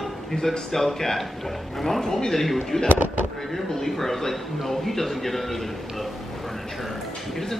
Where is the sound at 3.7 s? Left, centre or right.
Centre.